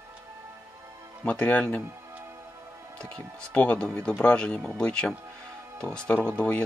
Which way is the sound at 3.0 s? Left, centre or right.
Centre.